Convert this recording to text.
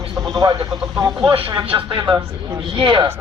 Містобудування Контрактову площу як частина, є.